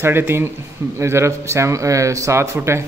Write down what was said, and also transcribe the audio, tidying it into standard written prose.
3.5 ज़रब 7 foot है।